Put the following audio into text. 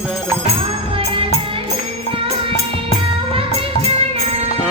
অপরাধ শূন্য।